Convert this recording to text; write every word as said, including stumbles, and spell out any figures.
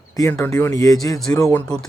T N twenty one A J zero one two.